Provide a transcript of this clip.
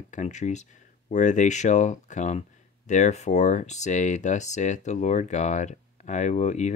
Countries where they shall come. Therefore say, Thus saith the Lord God, I will even